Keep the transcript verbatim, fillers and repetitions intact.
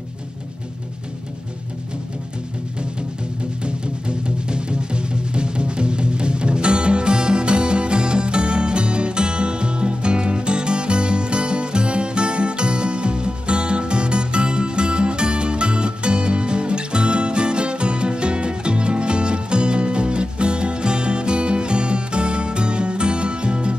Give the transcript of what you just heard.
(no speech)